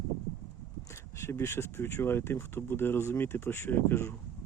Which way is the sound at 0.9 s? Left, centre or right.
Left.